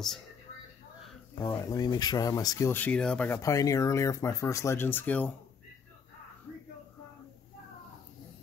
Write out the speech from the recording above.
All right, let me make sure I have my skill sheet up. I got Pioneer earlier for my first legend skill.